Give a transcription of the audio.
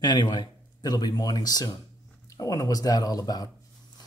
Anyway, it'll be morning soon. I wonder what's that all about.